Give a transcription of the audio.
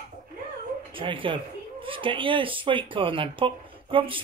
No. Jacob, just get your sweet corn then. Grab.